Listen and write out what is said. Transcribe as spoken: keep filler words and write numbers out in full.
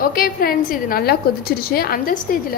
Okay friends, இது நல்லா கொதிச்சிருச்சு. அந்த ஸ்டேஜில்.